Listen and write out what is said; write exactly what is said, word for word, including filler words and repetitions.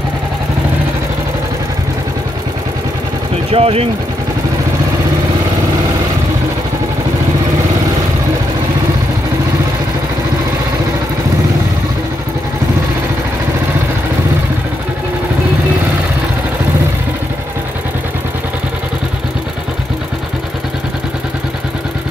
So charging.